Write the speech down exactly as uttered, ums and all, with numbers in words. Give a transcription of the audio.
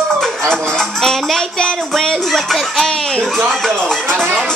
I won. And Nathan wins with an A. Good job, though. I love.